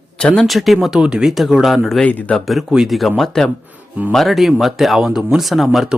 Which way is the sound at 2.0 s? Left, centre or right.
Left.